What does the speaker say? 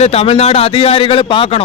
தமிழ்நாடு அதிகாரிகள் பார்க்கணும்.